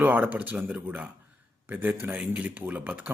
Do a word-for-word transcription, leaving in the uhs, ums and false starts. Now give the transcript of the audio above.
ఆడపడుచులందరూ కూడా పెద్ద ఎత్తున ఎంగిలి పూల బతుకమ్మ.